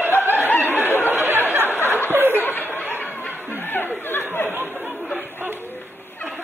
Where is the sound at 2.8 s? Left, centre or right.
Left.